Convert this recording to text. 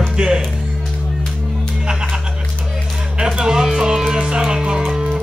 G. Eppe Latsa on Sävänkorva.